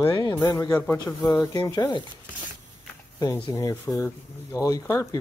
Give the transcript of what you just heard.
And then we got a bunch of Gamegenic things in here for all you card people.